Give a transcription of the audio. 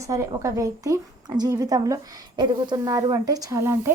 సరే ఒక వ్యక్తి జీవితంలో ఎదుగుతున్నారు అంటే చాలా అంటే.